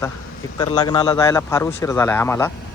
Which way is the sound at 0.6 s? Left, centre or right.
Centre.